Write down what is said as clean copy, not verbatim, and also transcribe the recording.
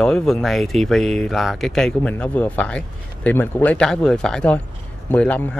Đối với vườn này thì vì là cái cây của mình nó vừa phải thì mình cũng lấy trái vừa phải thôi, 15.